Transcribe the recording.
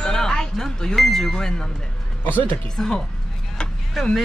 たら、なんと45円なんで。あ、そうやったっけ？そう。でも。